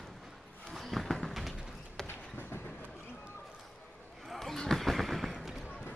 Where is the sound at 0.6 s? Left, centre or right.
Centre.